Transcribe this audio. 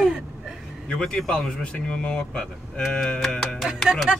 Eu bati palmas, mas tenho uma mão ocupada. Pronto.